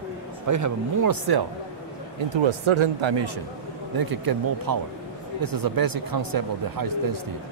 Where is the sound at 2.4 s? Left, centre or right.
Right.